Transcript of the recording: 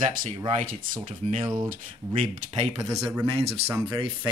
Absolutely right, it's sort of milled, ribbed paper. There's a remains of some very